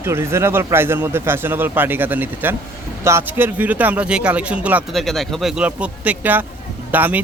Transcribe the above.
একটু রিজনেবল প্রাইসের মধ্যে ফ্যাশনেবল পার্টি কাতান নিতে চান, তো আজকের ভিডিওতে আমরা যে কালেকশনগুলো আপনাদেরকে দেখাবো এগুলোর প্রত্যেকটা দামি।